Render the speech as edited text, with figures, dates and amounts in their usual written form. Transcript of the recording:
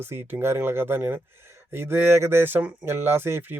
സീറ്റും കാര്യങ്ങളൊക്കെ തന്നെയാണ്. ഇത് ഏകദേശം എല്ലാ സേഫ്റ്റി.